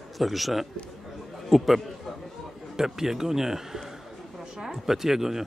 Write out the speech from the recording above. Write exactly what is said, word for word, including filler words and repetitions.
Także u Pe Pepiego nie. Proszę? U Petiego nie.